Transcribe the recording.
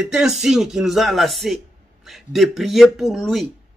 C'est un signe qui nous a lassé de prier pour lui.